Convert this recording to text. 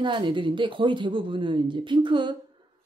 애들인데 거의 대부분은 이제 핑크.